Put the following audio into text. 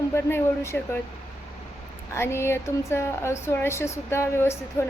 कंबर नाही वळू शकत आणि तुमचं 1600सुद्धा व्यवस्थित होणार.